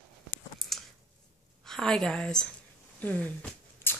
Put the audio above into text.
Hi guys.